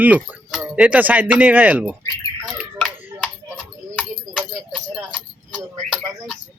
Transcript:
লোক এটা 4 দিনে খাই আলবো।